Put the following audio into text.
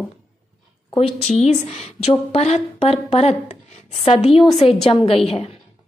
कोई चीज़ जो परत पर परत सदियों से जम गई है।